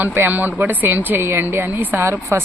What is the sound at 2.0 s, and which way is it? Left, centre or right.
Speech, right.